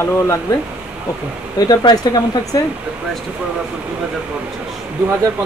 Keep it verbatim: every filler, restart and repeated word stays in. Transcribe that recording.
ভালো লাগবে। ওকে, তো এটার প্রাইসটা কেমন থাকছে? প্রাইসটা পড়বে আপনার দু হাজার পঞ্চাশ। দু হাজার।